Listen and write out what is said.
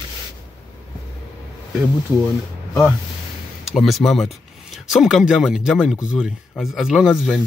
Hebu tuone. Ah, wamesimama tu. So mkam Germany, Germany ni kuzuri. As long as you are in.